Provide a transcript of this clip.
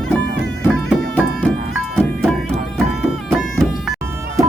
เราไม่ได้เป็นเจ้าของช้างก็เลยไม่ค่อยเข้าใจ